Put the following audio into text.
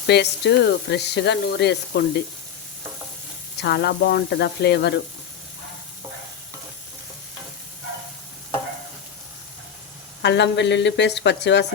Paste ఫ్రెష్గా నూరేసుకోండి, చాలా బాగుంటుంది ఆ ఫ్లేవరు. అల్లం వెల్లుల్లి పేస్ట్ పచ్చివాసన.